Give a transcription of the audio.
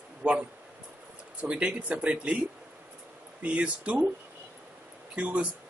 1. So we take it separately. P is 2, Q is